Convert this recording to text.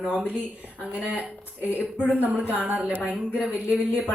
Normally അങ്ങനെ എപ്പോഴും നമ്മൾ കാണാറില്ല ഭയങ്കര വലിയ വലിയ.